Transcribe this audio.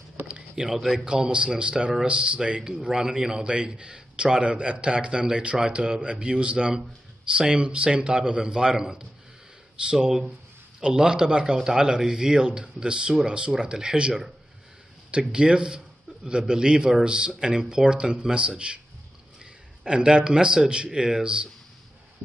You know, they call Muslims terrorists, they run, you know, they try to attack them, they try to abuse them. Same type of environment. So Allah Tabaraka wa Ta'ala revealed this surah, Surah Al-Hijr, to give the believers an important message. And that message is